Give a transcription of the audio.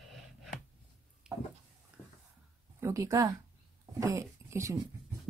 여기가 이게 지금.